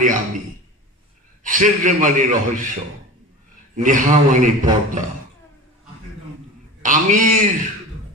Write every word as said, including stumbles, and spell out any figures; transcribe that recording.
আমি, সিররে মানে রহস্য, নেহা মানে পর্দা। আমির।